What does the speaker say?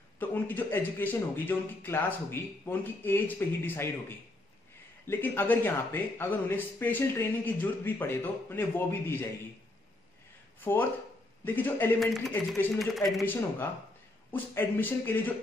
तो उनकी जो एजुकेशन होगी, जो उनकी क्लास होगी, वो उनकी एज पे ही डिसाइड होगी। लेकिन अगर यहाँ पे अगर उन्हें स्पेशल ट्रेनिंग की जरूरत भी पड़े तो उन्हें वो भी दी जाएगी। फोर्थ, देखिए जो एलिमेंट्री एजुकेशन में जो एडमिशन होगा, उस एडमिशन के लिए जो